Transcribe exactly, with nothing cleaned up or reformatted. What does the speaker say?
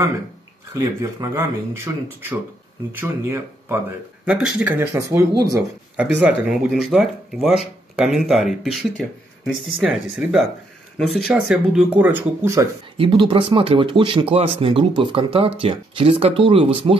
Хлеб вверх ногами, ничего не течет, ничего не падает. Напишите, конечно, свой отзыв. Обязательно мы будем ждать ваш комментарий. Пишите, не стесняйтесь, ребят. Но сейчас я буду и корочку кушать и буду просматривать очень классные группы ВКонтакте, через которые вы сможете